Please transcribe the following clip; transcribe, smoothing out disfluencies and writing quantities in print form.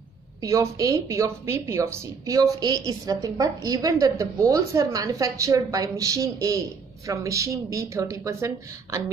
P of A, P of B, P of C. P of A is nothing but event that the bowls are manufactured by machine A from machine B 30% and